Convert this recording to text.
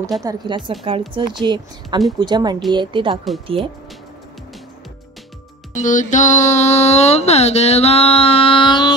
14 तारखेला सकाळचं जे आम्ही पूजा मांडली आहे ते दाखवती आहे. बुद्धो भगवान.